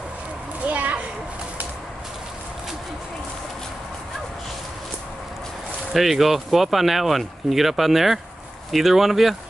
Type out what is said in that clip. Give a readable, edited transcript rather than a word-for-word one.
Yeah. There you go. Go up on that one. Can you get up on there? Either one of you?